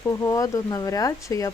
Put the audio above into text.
Погоду навряд чи я.